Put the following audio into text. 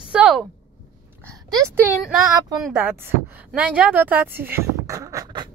So this thing now happened that Naija Daughter TV.